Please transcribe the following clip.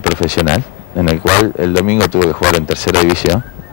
Profesional, en el cual el domingo tuvo que jugar en tercera división.